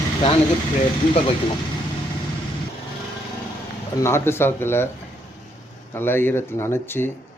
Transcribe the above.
ஃபேனுக்கு பின்பக்கம் வைக்கணும். நாட்டு சாக்கில் நல்லா ஈரத்தில் நனைச்சி.